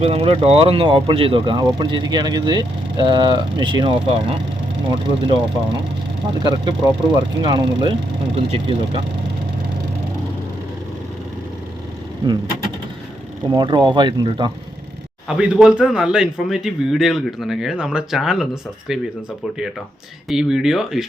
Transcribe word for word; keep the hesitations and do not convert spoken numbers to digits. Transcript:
ഇപ്പോൾ നമ്മൾ ഡോറൊന്ന് ഓപ്പൺ ചെയ്ത് നോക്കാം. ഓപ്പൺ ചെയ്തിരിക്കുകയാണെങ്കിൽ ഇത് മെഷീൻ ഓഫ് ആവണം, മോട്ടോർ ഇതിന്റെ ഓഫ് ആവണം. അത് correct proper working ആണോ എന്നുള്ളത് നമുക്കൊന്ന് ചെക്ക് ചെയ്ത് നോക്കാം. അപ്പോൾ മോട്ടോർ ഓഫ് ആയിട്ടുണ്ട് കേട്ടോ. അപ്പോൾ ഇതുപോലത്തെ നല്ല ഇൻഫോർമേറ്റീവ് വീഡിയോകൾ കിട്ടുന്നുണ്ടെങ്കിൽ നമ്മുടെ ചാനൽ ഒന്ന് സബ്സ്ക്രൈബ് ചെയ്ത് സപ്പോർട്ട് ചെയ്യട്ടോ. ഈ വീഡിയോ.